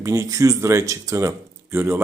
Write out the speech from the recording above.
1200 liraya çıktığını görüyorlar.